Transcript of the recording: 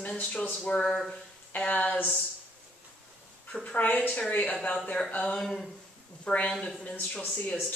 Minstrels were as proprietary about their own brand of minstrelsy as